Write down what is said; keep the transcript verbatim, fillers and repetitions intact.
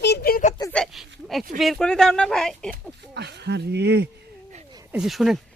বের করতেছে, একটু বের করে দাও না ভাই। আরে এই যে শুনেন।